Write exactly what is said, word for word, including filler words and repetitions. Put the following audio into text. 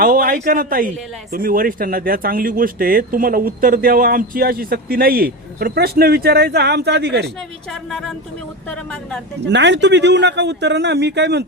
अहो ऐका ना ताई, दिलेला आहे. तुम्ही वरिष्ठांना द्या, चांगली गोष्ट आहे. तुम्हाला उत्तर द्यावं आमची अशी सक्ती नाहीये, पण प्रश्न विचारायचा हा आमचा अधिकार आहे. प्रश्न विचारणार आणि तुम्ही उत्तर मागणार त्याच्यात. नाही, तुम्ही देऊ नका उत्तर ना. मी काय म्हणतो.